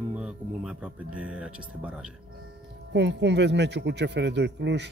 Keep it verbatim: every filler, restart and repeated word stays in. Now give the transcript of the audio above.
Cu mult mai aproape de aceste baraje. Cum, cum vezi meciul cu C F R doi Cluj?